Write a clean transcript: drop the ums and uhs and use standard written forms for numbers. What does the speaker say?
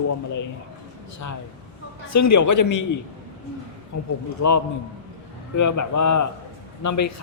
วมอะไรเงี้ยใช่ ซึ่งเดี๋ยวก็จะมีอีก ของผมอีกรอบหนึ่งเพื่อแบบว่านำไป